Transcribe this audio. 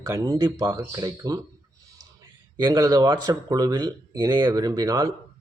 கண்டிப்பாக கிடைக்கும். எங்களது வாட்ஸ்அப் குழுவில் இணைய விரும்பினால்.